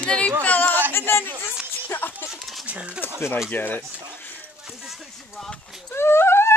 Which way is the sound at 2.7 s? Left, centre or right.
Right.